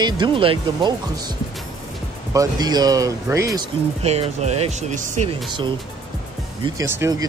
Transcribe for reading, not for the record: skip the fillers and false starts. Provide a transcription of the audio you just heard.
They do like the mochas, but the grade school pairs are actually sitting, so you can still get.